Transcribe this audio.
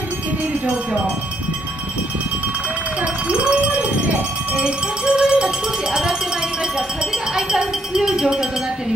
につけている状況。さあ、気温はですね、先ほどよりは少し上がってまいりましたが、風が相変わらず強い状況となっており